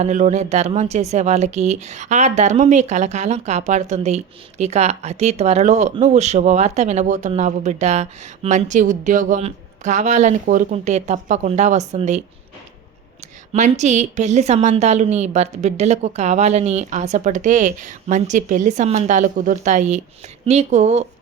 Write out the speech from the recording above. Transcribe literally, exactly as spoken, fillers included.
దానిలోనే ధర్మం చేసే వాళ్ళకి ఆ ధర్మమే కలకాలం కాపాడుతుంది. ఇక అతి త్వరలో నువ్వు శుభవార్త వినబోతున్నావు బిడ్డ. మంచి ఉద్యోగం కావాలని కోరుకుంటే తప్పకుండా వస్తుంది. మంచి పెళ్లి సంబంధాలు నీ భర్త బిడ్డలకు కావాలని ఆశపడితే మంచి పెళ్లి సంబంధాలు కుదురుతాయి నీకు.